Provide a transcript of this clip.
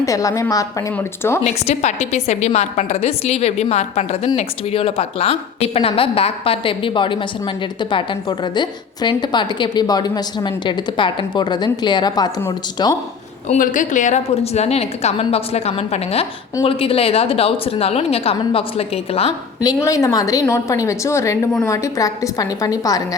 எல்லாமே மார்க் பண்ணி முடிச்சிட்டோம். நெக்ஸ்ட்டு பட்டி பீஸ் எப்படி மார்க் பண்ணுறது, ஸ்லீவ் எப்படி மார்க் பண்ணுறதுன்னு நெக்ஸ்ட் வீடியோவில் பார்க்கலாம். இப்போ நம்ம பேக் பார்ட் எப்படி பாடி மெஷர்மெண்ட் எடுத்து பேட்டர்ன் போடுறது, ஃப்ரண்ட் பார்ட்டுக்கு எப்படி பாடி மெஷர்மெண்ட் எடுத்து பேட்டர்ன் போடுறதுன்னு கிளியராக பார்த்து முடிச்சிட்டோம். உங்களுக்கு கிளியராக புரிஞ்சுதான்னு எனக்கு கமெண்ட் பாக்ஸில் கமெண்ட் பண்ணுங்கள். உங்களுக்கு இதில் ஏதாவது டவுட்ஸ் இருந்தாலும் நீங்கள் கமெண்ட் பாக்ஸில் கேட்கலாம். நீங்களும் இந்த மாதிரி நோட் பண்ணி வச்சு ஒரு 2-3 வாட்டி ப்ராக்டிஸ் பண்ணி பண்ணி பாருங்கள்.